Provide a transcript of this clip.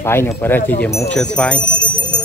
Файно, вперед ідемо, учить файн.